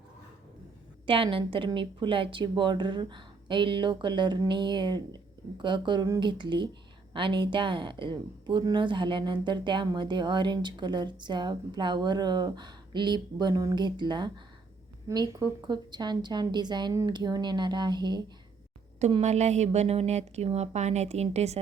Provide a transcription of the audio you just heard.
त्यानंतर मी फुलाची border yellow कलरने करून घेतली आणि त्या पूर्ण झाल्यानंतर त्यामध्ये ऑरेंज कलरचा फ्लावर लीफ बनवून घेतला. मी खूप खूप छान छान डिझाईन घेऊन येणार आहे. तुम्हाला हे बनवण्यात किंवा पाहण्यात इंटरेस्ट.